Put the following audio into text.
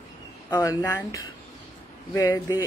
a land where they